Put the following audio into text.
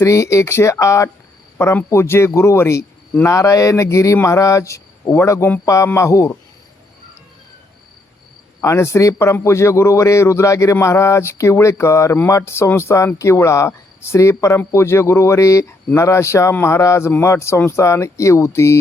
श्री 108 परमपूज्य गुरुवरी नारायणगिरी महाराज वडगुंपा माहूर आणि श्री परमपूज्य गुरुवरी रुद्रागिरी महाराज किवळेकर मठ संस्थान किवळा, श्री परमपूज्य गुरुवरी नराश्याम महाराज मठ संस्थान येवती.